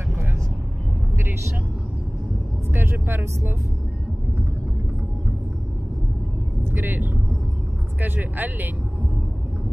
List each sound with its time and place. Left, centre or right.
2.7 s vehicle: right
6.7 s speech: right